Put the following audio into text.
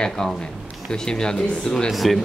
ကောင်းတယ်သူရှင်းပြလို့သူတို့လည်း